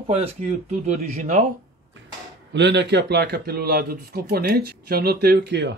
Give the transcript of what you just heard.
Parece que tudo original. Olhando aqui a placa pelo lado dos componentes, já notei o que, ó?